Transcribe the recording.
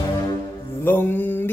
Lonely.